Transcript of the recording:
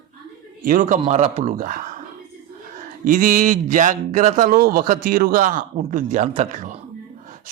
ఎరుక మరపులుగా. ఇది జాగ్రత్తలో ఒక తీరుగా ఉంటుంది అంతట్లో.